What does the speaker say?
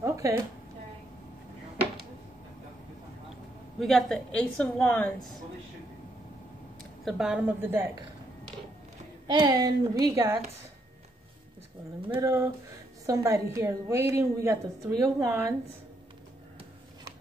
Okay. We got the Ace of Wands, the bottom of the deck. And we got, let's go in the middle, somebody here is waiting. We got the Three of Wands.